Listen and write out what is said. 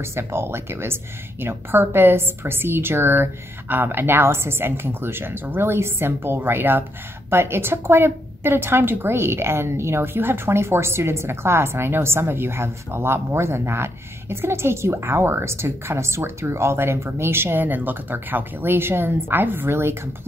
Simple. Like it was, purpose, procedure, analysis, and conclusions. A really simple write-up, but it took quite a bit of time to grade. And, if you have 24 students in a class, and I know some of you have a lot more than that, it's going to take you hours to kind of sort through all that information and look at their calculations. I've really completely